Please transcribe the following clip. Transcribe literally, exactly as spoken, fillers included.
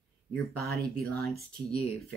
Your body belongs to you.